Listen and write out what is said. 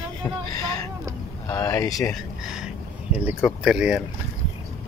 Ay, siya. Helicopter yan.